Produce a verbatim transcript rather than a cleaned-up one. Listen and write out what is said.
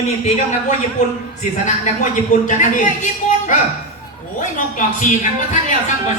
นี่ตีกับนักมวยญี่ปุ่นศิษนะนักมวยญี่ปุ่นจันทนี นักมวยญี่ปุ่น เออ โอ้ยนอกจอกสี่กันว่าท่านแล้วซ้ำกว่า